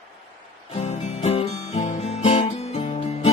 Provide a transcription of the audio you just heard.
(no speech)